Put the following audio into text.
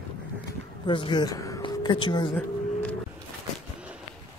But it's good. Catch you guys there.